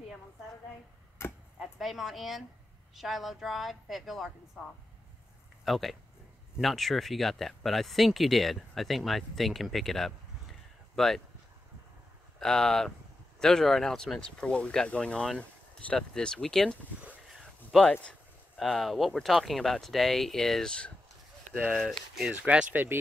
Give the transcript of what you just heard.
p.m. on Saturday at the Baymont Inn, Shiloh Drive, Fayetteville, Arkansas. Okay, not sure if you got that, but I think you did. I think my thing can pick it up. But those are our announcements for what we've got going on, stuff this weekend. But what we're talking about today is grass-fed beef.